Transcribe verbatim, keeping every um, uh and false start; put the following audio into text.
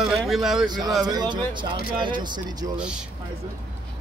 We love it. We love it. Shout out to Angel, shout out to Angel City Jewelers. Isaac.